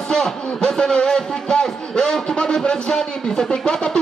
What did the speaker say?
Só, você não é eficaz. Eu que mando referência de anime. Você tem quatro.